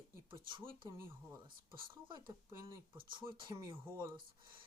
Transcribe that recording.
І почуйте мій голос. Послухайте пильно і почуйте мій голос.